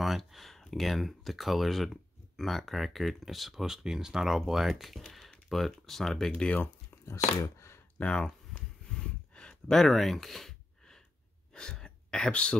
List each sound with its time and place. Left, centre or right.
0.0 s speech: centre
7.1 s chopping: left
8.0 s a sound: centre